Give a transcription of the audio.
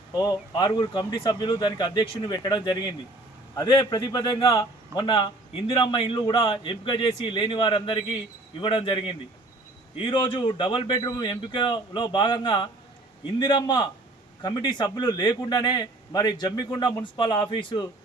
ఓ 6 committee సభ్యులు దానికి అధ్యక్షుని పెట్టడం జరిగింది. అదే ప్రతిపదంగా మొన్న ఇందిరమ్మ ఇండ్లు కూడా ఎంపిక చేసి లేని వారందరికీ ఇవ్వడం జరిగింది. ఈరోజు డబుల్ బెడ్రూమ్ ఎంపికలో భాగంగా ఇందిరమ్మ కమిటీ సభ్యులు లేకుండానే మరి జమ్మికుంట మున్సిపల్ ఆఫీసు.